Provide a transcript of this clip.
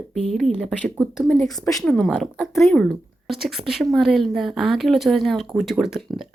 പേടിയില്ല, പക്ഷെ കുത്തുമ്പൻ്റെ എക്സ്പ്രഷൻ ഒന്ന് മാറും, അത്രയേ ഉള്ളൂ. കുറച്ച് എക്സ്പ്രഷൻ മാറിയാൽ എന്താ, ആകെയുള്ള ചോര ഞാൻ അവർക്ക് ഊറ്റി കൊടുത്തിട്ടുണ്ട്.